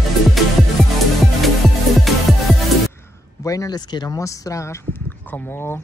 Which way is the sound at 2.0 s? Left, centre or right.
Centre.